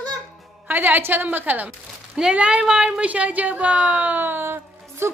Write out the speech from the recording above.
Hadi açalım bakalım. Neler varmış acaba? Su.